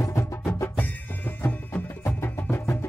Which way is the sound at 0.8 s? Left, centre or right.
Left.